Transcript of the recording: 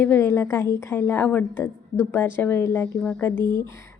वेळेला काही खायला आवडतं, दुपारच्या वेळेला किंवा कधीही.